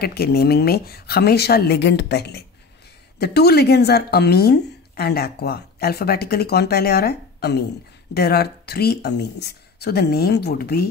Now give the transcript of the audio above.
के नेमिंग में हमेशा लिगेंड पहले। The two ligands are amine and aqua. Alphabetically कौन पहले आ रहा है? Amine. There are three amines, so the name would be